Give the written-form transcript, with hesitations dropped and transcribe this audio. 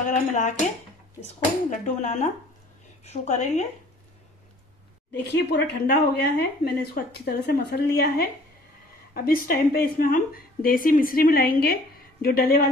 वगैरह मिला के इसको लड्डू बनाना शुरू करेंगे। देखिए पूरा ठंडा हो गया है, मैंने इसको अच्छी तरह से मसल लिया है। अब इस टाइम पे इसमें हम देसी मिश्री मिलाएंगे, जो डले वाले।